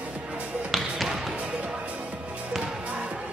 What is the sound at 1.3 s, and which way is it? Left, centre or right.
Basketball bounce, centre.